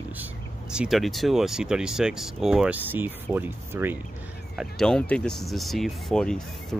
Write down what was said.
C32 or C36 or C43. I don't think this is a C43.